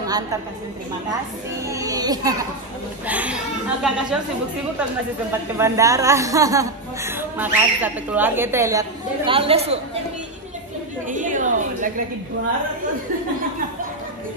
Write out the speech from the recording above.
Antar kasih terima kasih. Kakak Syok sibuk-sibuk tapi masih sempat ke bandara. Makasih satu keluarga itu ya, lihat. Kalau dia iyo, laki-laki barat.